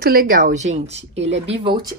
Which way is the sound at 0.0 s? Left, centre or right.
Right.